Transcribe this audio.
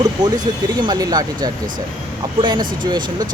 పోలీసులు తిరిగి మళ్ళీ లాఠీ చార్జ్ చేశారు. అప్పుడైన సిచ్యువేషన్లో.